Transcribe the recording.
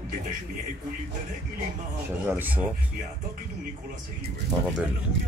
بتجميع كل الدلائل مع شغال الصوت. يعتقد نيكولاس هيويت هذا بل.